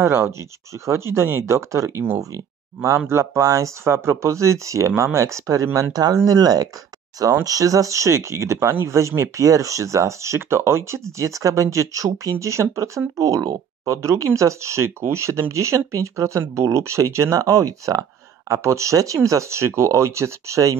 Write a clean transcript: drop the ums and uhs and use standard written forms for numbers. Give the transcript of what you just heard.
Rodzić. Przychodzi do niej doktor i mówi: mam dla państwa propozycję, mamy eksperymentalny lek. Są trzy zastrzyki. Gdy pani weźmie pierwszy zastrzyk, to ojciec dziecka będzie czuł 50% bólu. Po drugim zastrzyku 75% bólu przejdzie na ojca, a po trzecim zastrzyku ojciec przejmie.